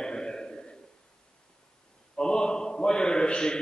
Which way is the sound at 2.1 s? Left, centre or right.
Centre.